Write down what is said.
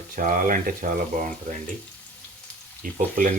చాలా అంటే చాలా బాగుంటుందండి. ఈ పప్పులన్నీ.